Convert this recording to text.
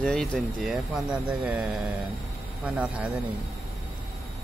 接一整叠放在这个放疗台这里。